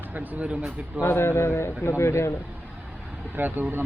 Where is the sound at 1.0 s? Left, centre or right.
Left.